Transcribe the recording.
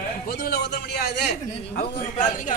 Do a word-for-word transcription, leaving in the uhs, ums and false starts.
பொதுவில் ஓத முடியாது. அவங்க பிரார்த்தனைக்கு.